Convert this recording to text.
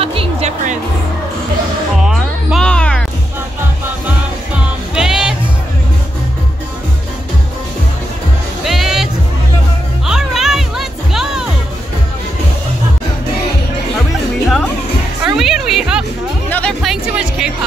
Fucking difference. Bar? Bar. Bum, bum, bum, bum, bum. Bitch. Bitch. All right, let's go. Are we in WeHo? Are we in WeHo? No, they're playing too much K-pop.